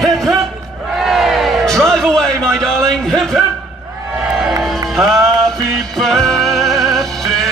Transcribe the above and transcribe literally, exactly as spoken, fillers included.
Hip hip! Drive away, my darling. Hip hip! Happy birthday.